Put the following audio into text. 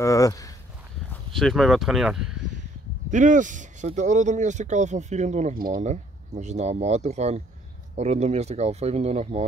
Sê vir my, wat gaan hier aan? Tinus, sy het 'n ouderdom eerste kalf van 24 maande. Maar as ons na haar ma toe gaan, ouderdom eerste kalf 25 maande.